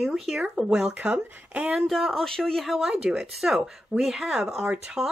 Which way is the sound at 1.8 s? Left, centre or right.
Centre.